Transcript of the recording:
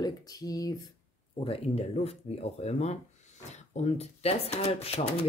Kollektiv oder in der Luft, wie auch immer. Und deshalb schauen wir